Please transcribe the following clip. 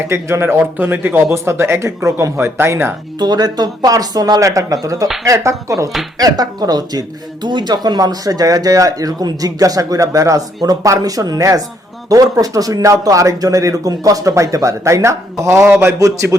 এক একজনের অর্থনৈতিক অবস্থা তো এক এক রকম হয়, তাই না? তোরে তো পার্সোনাল অ্যাটাক না, তোরে তো অ্যাটাক করা উচিত, অ্যাটাক করা উচিত। তুই যখন মানুষের জায়গা জায়গা এরকম জিজ্ঞাসা কইরা বেড়াস, কোনো পারমিশন নেস, তোর প্রশ্ন শুননাও তো আরেকজনের এরকম কষ্ট পাইতে পারে, তাই না? হ ভাই, বুঝছি।